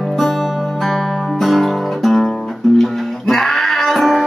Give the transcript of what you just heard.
なあ。